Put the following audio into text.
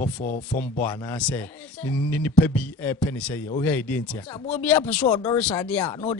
Bɔfoɔ fam bɔ anaasɛ ne nipa bi ɛpɛ ne sɛ yɛ wohwɛ yɛ deɛ ntia. Sɛ aboa bi apɛ sɛ ɔdɔre saa adeɛ a na ɔde.